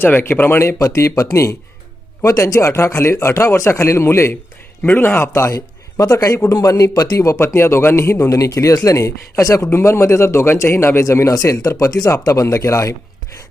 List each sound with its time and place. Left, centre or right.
0.0 s speech: left
0.8 s speech: left
4.9 s speech: left
5.3 s speech: left
6.0 s speech: left
7.3 s speech: left
8.3 s speech: left
9.7 s speech: left
11.3 s speech: left